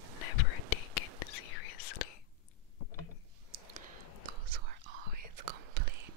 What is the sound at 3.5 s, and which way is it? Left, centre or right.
Whispering, right.